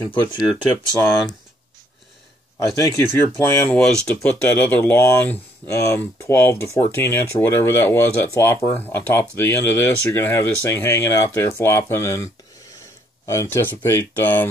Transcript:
Put your tips on. I think if your plan was to put that other long 12 to 14 inch or whatever that was, that flopper, on top of the end of this, you're going to have this thing hanging out there flopping, and I anticipate